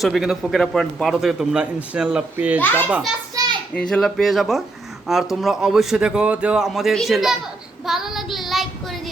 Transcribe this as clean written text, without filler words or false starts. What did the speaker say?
ছবি কিন্তু ফকিরা পয়েন্ট 12 থেকে তোমরা ইনশাল্লাহ পেয়ে যাবা, ইনশাল্লাহ পেয়ে যাবা। আর তোমরা অবশ্যই দেখো যে আমাদের ভালো লাগলে লাইক করে দিও।